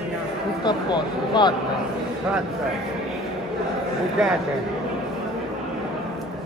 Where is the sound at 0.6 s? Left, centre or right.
Centre.